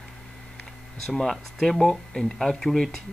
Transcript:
Nasema stable and accurate.